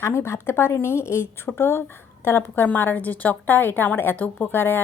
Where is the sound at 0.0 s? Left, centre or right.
Left.